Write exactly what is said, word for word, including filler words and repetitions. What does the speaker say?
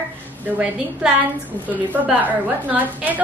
The wedding plans, kung tuloy pa ba or whatnot. And